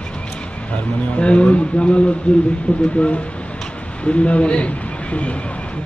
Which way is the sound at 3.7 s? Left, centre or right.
Left.